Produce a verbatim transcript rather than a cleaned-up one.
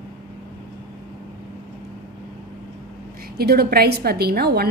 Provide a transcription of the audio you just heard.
இதோட ப்ரைஸ் பார்த்தீங்கன்னா ஒன்.